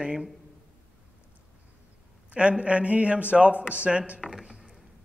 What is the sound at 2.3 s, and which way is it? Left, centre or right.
A man's voice, right.